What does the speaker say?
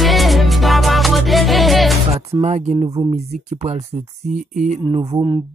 Fatima gen nouvo mizik ki pral soti e nouvo.